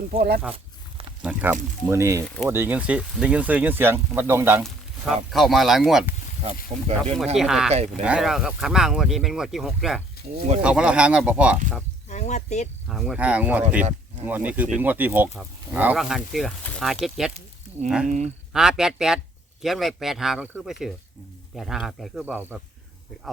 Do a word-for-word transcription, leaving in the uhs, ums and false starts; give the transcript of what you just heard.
พ่อรัฐ นะครับมื้อนี้โอ้ได้ยินสิได้ยินซื้อยินเสียงวัดดงดัง ครับ เข้ามาหลายงวด ครับผมก็ ครับ เดินทาง งวดที่ห้า มาใกล้ๆพุ่นนะ แล้วครับขันมางวดนี้เป็นงวดที่หกเด้อ งวดเข้ามาแล้วห้างวดบ่พ่อ หางวดติด หางวด ห้างวดติดงวดนี้คือเป็นงวดที่หก ครับ เอา ว่างหันซื้อหาเจ็ดเจ็ด อืม หาแปดแปดเขียนไว้แปดหามันคือไปซื้อแปดหาหาแปดคือเบาแบบเอา